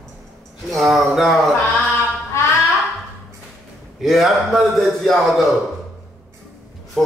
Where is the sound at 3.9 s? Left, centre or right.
Centre.